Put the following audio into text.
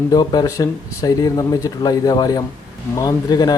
Indo Persian ശൈലിയിൽ നിർമ്മിച്ചിട്ടുള്ള ഈ ദേവാലയം മാന്ത്രികനായ.